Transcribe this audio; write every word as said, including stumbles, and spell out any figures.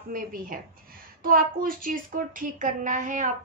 में भी है। तो आपको उस चीज़ को ठीक करना है। आप।